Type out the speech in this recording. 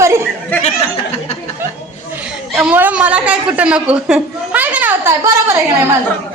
त्यामुळं मला काय कुठं नको. हाय का नाही होत? बरोबर आहे का नाही माझं?